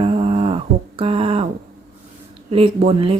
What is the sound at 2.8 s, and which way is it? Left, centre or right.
Speech, right.